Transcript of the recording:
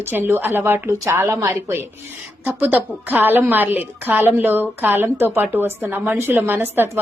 ఆలోచనలు, అలవాట్లు చాలా మారిపోయాయి. తప్పు తప్పు, కాలం మారలేదు. కాలంతో పాటు వస్తున్న మనుషుల మనస్తత్వాలు.